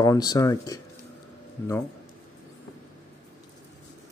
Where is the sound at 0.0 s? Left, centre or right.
Centre.